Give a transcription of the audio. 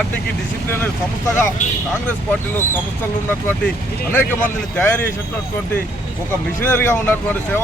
పార్టీకి డిసిప్లినరీ సంస్థగా కాంగ్రెస్ పార్టీలో సంస్థలు ఉన్నటువంటి అనేక మందిని తయారు చేసేటటువంటి ఒక మిషనరీగా ఉన్నటువంటి సేవా.